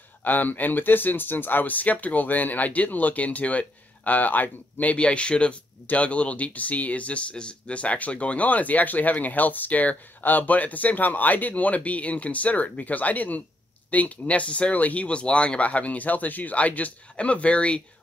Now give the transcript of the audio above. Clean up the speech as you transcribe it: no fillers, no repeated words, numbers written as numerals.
And with this instance, I was skeptical then, and I didn't look into it. Maybe I should have dug a little deep to see, is this actually going on? Is he actually having a health scare? But at the same time, I didn't want to be inconsiderate because I didn't think necessarily he was lying about having these health issues. I just am a very